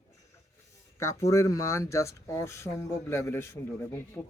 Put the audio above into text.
কাপড়ের মান জাস্ট অসম্ভব লেভেলের সুন্দর এবং।